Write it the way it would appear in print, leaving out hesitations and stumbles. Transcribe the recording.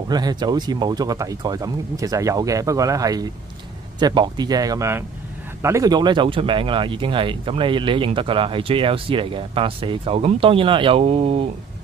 咧，就好似冇咗個底蓋咁。咁其實係有嘅，不過咧係即係薄啲啫咁樣。嗱，呢個玉咧就好出名噶啦，已經係咁你都認得噶啦，係 JLC 嚟嘅849。咁當然啦，有。